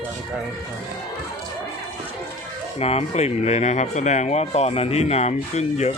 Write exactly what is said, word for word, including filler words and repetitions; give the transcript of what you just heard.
น้ำปริ่มเลยนะครับ แสดงว่าตอนนั้นที่น้ำขึ้นเยอะ